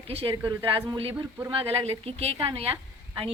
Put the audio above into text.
Share करू. तर आज मुली भरपूर मागं लागलेत की केक आणूया आणि.